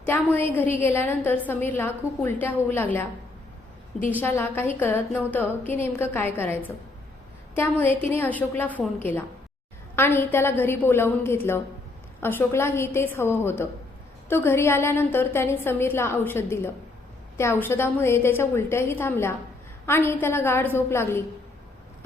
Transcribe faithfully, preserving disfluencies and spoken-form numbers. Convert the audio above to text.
त्यामुळे घरी गेल्यानंतर समीरला खूप उलट्या होऊ लागल्या. दिशाला काही कळत नव्हतं की नेमकं काय करायचं. त्यामुळे तिने अशोकला फोन केला आणि त्याला घरी बोलावून घेतलं. अशोकलाही तेच हवं होतं. तो घरी आल्यानंतर त्याने समीरला औषध दिलं. त्या औषधामुळे त्याच्या उलट्याही थांबल्या आणि त्याला गाढ झोप लागली.